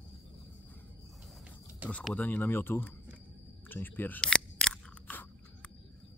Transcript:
Rozkładanie namiotu, część pierwsza.